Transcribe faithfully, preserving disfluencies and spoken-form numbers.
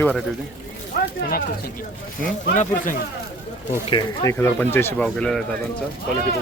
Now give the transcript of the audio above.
Variety होती? पुन्हा हं? पुन्हा संगी. ओके, एक हजार पंच्याऐंशी भाव गेलेला आहे दादांचा. क्वालिटी.